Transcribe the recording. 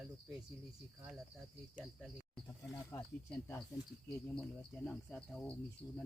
รูเป สิริสิขะระตะเฏ จันตะลิกขันธัพพะนาคา ติฏฐันตา สันติเก ยัง มุนิวะจะนัง สาธะโว เม สุณัน